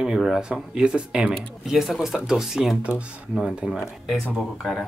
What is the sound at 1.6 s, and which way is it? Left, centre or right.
Speech, centre.